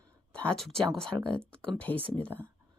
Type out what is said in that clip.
다 죽지 않고 살게끔 돼 있습니다.